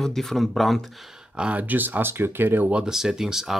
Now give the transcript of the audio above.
A different brand, just ask your carrier what the settings are.